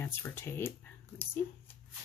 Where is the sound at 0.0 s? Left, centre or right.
Centre.